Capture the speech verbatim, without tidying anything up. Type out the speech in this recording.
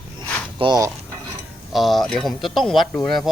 ก็ เอ่อเดี๋ยวผมจะต้องวัดดูนะเพราะ